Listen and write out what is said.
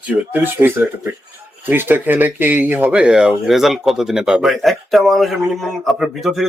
জি ভাই, 30 পিসের একটা প্যাকেট। 30টা খেলে কি হবে? রেজাল্ট কতদিনে পাবে? ভাই, একটা মানুষের মিনিমাম আপনার ভিতর থেকে।